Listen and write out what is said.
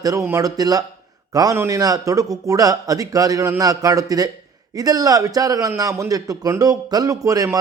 ತೆರವು ಮಾಡುತ್ತಿಲ್ಲ. ಕಾನೂನಿನ ತೊಡಕು ಕೂಡ ಅಧಿಕಾರಿಗಳನ್ನು ಕಾಡುತ್ತಿದೆ. ಇದೆಲ್ಲ ವಿಚಾರಗಳನ್ನು ಮುಂದಿಟ್ಟುಕೊಂಡು ಕಲ್ಲುಕೋರೆ.